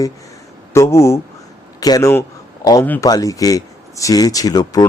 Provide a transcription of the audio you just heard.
তবু কেন অম্পালিকে চেয়েছিল?